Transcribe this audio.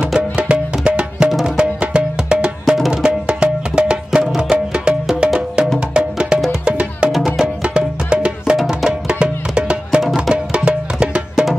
(no speech)